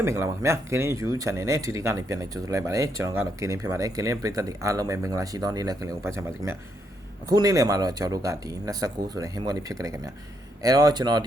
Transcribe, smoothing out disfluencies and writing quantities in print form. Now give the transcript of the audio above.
မင်္ဂလာပါခင်ဗျာ။ကင်းလင်း You Channel နဲ့ TT ကနေပြန်လည်ကြိုဆိုလိုက်ပါတယ်ကျွန်တော်ကတော့ကင်းလင်းဖြစ်ပါတယ်ကင်းလင်းပရိသတ်တွေအားလုံးပဲမင်္ဂလာရှိသောနေ့လက်ကလေးကိုပိုင်ချပါစေခင်ဗျာ။အခုနေ့လယ်မှာတော့ကျွန်တော်တို့ကဒီ29ဆိုတဲ့ဟင်းပွဲလေးဖြစ်ကြတယ်ခင်ဗျာ။အဲ့တော့ကျွန်တော်